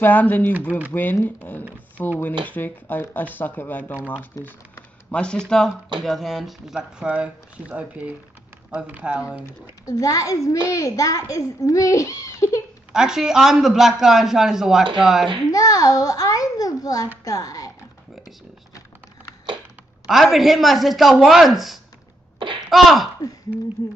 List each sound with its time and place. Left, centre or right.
0.0 s speech: left
4.4 s a child's voice: left
5.1 s speech: centre
9.8 s a child's voice: left
12.9 s a man's voice: centre
15.5 s a child's voice: left
20.1 s a man's voice: centre
23.8 s a child's voice: left